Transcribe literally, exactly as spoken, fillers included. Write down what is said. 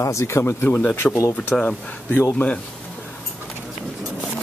Ozzie coming through in that triple overtime, the old man.